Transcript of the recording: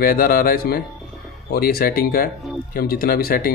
Weather आ रहा है इसमें, और ये सेटिंग का है कि हम जितना भी सेटिंग।